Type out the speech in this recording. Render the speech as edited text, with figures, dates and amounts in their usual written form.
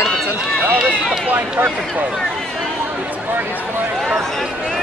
Oh, this is the Flying Carpet Club. It's Party's Flying Carpet.